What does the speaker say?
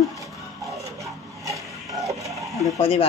କଦିବା।